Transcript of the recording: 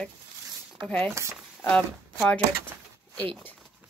Okay. Project 8.